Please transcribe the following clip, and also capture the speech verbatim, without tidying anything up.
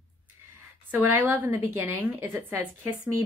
So what I love in the beginning is it says, "Kiss me,